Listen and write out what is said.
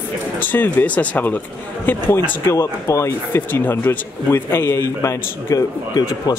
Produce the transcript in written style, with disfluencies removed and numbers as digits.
To this, let's have a look. Hit points go up by 1500, with AA mounts go to plus